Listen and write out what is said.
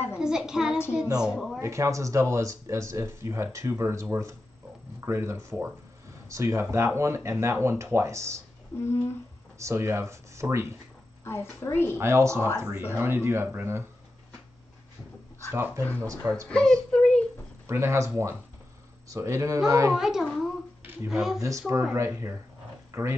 Does it count if it's 4? No, it counts as double as if you had two birds worth greater than 4. So you have that one and that one twice. Mm-hmm. So you have 3. I have 3. I also have 3. How many do you have, Brenna? Stop pinning those cards, please. I have 3. Brenna has 1. So Aiden and I. No, I don't. You have this bird right here. Great.